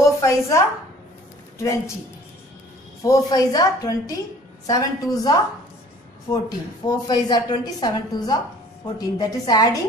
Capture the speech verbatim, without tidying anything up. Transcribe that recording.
Four fives are twenty. Four fives are twenty. Seven twos are fourteen. Four fives are twenty. Seven twos are fourteen. That is adding.